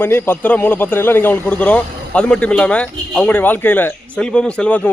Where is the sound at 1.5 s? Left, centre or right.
Centre.